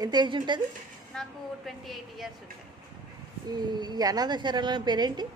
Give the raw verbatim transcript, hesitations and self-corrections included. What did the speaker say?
ఎంత ఏజ్ ఉంటుంది? నాకు twenty eight years ఉంటాయి. ఈ ఈ అనాథ శరణాలయం పేరేంటి?